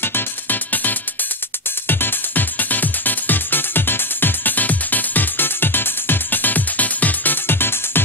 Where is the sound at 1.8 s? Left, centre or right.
Left.